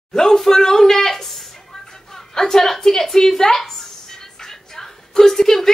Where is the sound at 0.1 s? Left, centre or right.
Centre.